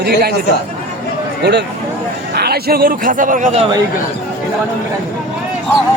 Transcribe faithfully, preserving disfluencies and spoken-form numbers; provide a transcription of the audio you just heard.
ওটা আড়াইশো গরু খাঁচা বার কথা ভাই।